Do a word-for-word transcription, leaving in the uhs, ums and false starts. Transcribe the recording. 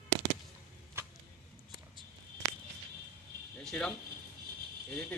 జై శ్రీరామ్. ఏదైతే.